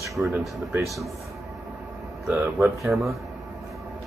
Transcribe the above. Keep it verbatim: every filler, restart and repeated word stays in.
Screw it into the base of the web camera.